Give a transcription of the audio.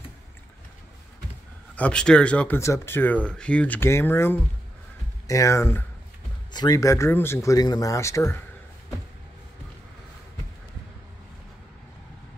Upstairs opens up to a huge game room and 3 bedrooms, including the master.